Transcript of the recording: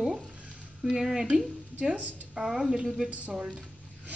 We are adding just a little bit salt.